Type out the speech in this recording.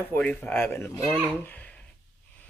45 in the morning.